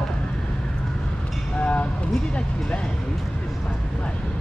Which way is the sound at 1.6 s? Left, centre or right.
Left.